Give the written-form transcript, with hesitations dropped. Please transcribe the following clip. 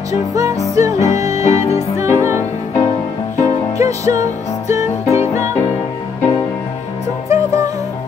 Je vois sur les dessins quelque chose de divin. Ton.